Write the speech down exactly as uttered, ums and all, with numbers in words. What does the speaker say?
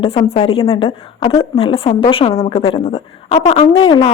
സംസാരിക്കുന്നുണ്ട്. അത് നല്ല സന്തോഷമാണ് നമുക്ക് തരുന്നത്. അപ്പോൾ അങ്ങനെയുള്ള.